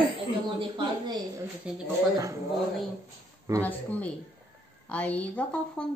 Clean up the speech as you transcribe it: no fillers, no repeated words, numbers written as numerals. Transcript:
É que eu mandei fazer. Eu já senti que eu fazer um bolinho pra nós comer. Aí deu aquela fome.